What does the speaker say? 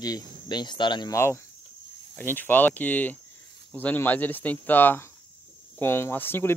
De bem-estar animal, a gente fala que os animais eles têm que estar com as 5